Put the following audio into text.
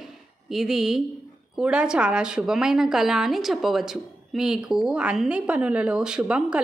ఇది కూడా చాలా శుభమైన కళ అని చెప్పవచ్చు. మీకు అన్ని పనులలో శుభం.